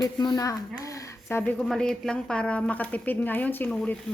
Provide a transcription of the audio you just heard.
Mo na. Sabi ko maliit lang para makatipid ngayon, sinulit mo.